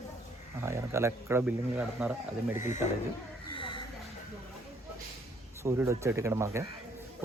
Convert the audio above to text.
వెనకాల ఎక్కడ బిల్డింగ్లు కడుతున్నారు, అది మెడికల్ కాలేజ్. సూర్యుడు వచ్చేటి ఇక్కడ మనకి.